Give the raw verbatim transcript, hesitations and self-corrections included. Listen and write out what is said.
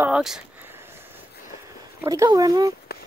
Dogs. Where'd he go, Run Run?